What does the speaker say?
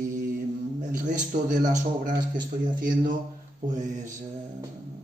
El resto de las obras que estoy haciendo, pues.